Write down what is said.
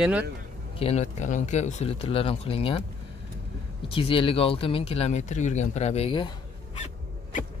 Kenwood kolonka, усилитель lar ham qilingan. 256 ming kilometr yurgan пробег i.